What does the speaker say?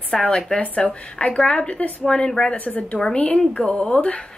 Style like this. So I grabbed this one in red that says Adore Me in gold.